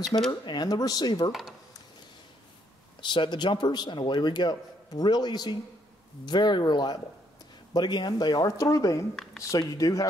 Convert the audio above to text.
Transmitter and the receiver. Set the jumpers and away we go. Real easy, very reliable. But again, they are ThruBeam, so you do have